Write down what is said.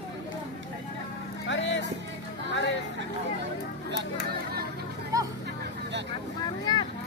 Paris, Paris.